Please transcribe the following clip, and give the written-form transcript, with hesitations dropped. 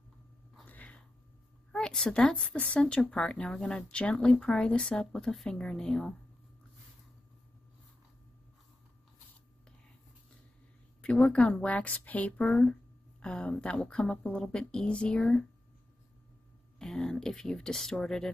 All right, so that's the center part. Now we're going to gently pry this up with a fingernail. If you work on wax paper, that will come up a little bit easier. And if you've distorted it